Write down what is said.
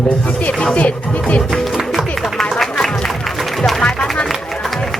พี่จิตรพี่จิตรพี่จิตรพี่จิตรดอกไม้บ้านท่าน ดอกไม้บ้านท่าน